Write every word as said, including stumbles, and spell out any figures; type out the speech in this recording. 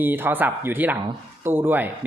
มีโทรศัพท์อยู่ที่หลังตู้ด้วย